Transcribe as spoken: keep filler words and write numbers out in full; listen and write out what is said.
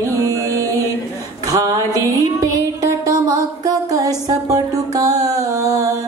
खाली पेट टमक्क कस पटुका।